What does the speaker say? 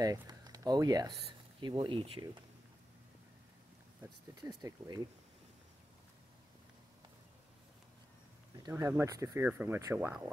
Say, oh yes, he will eat you. But statistically, I don't have much to fear from a Chihuahua.